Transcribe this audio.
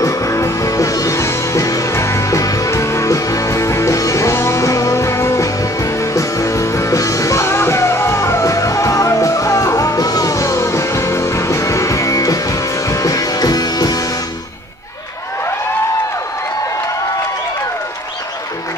(no speech)